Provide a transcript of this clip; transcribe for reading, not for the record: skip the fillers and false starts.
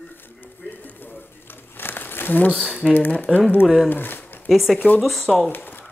Vamos ver, né? Amburana. Esse aqui é o do sol.